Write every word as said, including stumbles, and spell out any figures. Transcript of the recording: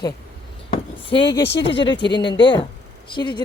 이렇게 세 개 시리즈를 드리는데요. 시리즈.